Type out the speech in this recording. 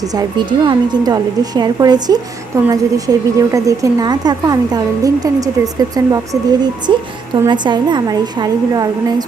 যার ভিডিও আমি কিন্তু অলরেডি শেয়ার করেছি। তোমরা যদি সেই ভিডিওটা দেখে না থাকো, আমি তাহলে লিঙ্কটা নিচে ডিসক্রিপশান বক্সে দিয়ে দিচ্ছি। তোমরা চাইলে আমার এই শাড়িগুলো অর্গানাইজ।